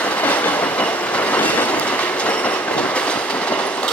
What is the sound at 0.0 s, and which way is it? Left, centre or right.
Train, left.